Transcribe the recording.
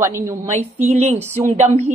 Ninyo, may feelings, yung damhin.